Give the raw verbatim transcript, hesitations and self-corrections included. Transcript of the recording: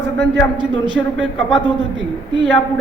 सभासदांची आमची दोनशे रुपये कपात होत होती, ती यापुढे.